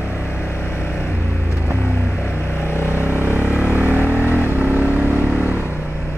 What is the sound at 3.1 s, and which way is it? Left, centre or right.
Vehicle, right.